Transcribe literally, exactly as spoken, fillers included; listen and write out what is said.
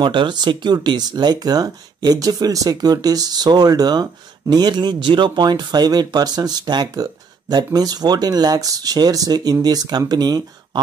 Motor Securities like uh, Edgefield Securities sold uh, nearly zero point five eight percent stake, that means fourteen lakhs shares in this company.